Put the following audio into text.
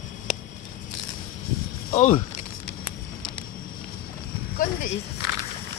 어우. 건데.